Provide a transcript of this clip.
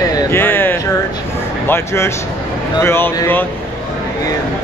Yeah. Church. My church. We all go.